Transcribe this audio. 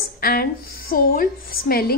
And foul smelling.